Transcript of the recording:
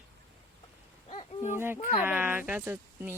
นี่นะคะก็จะนี่